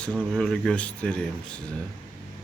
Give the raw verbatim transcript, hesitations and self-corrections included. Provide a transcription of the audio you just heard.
Böyle göstereyim size.